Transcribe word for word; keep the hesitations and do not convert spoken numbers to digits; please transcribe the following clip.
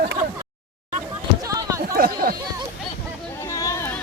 ชอบอ่ะชอบ